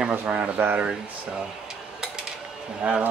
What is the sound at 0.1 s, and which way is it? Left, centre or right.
Speech, right.